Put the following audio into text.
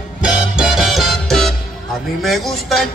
A mí me gusta el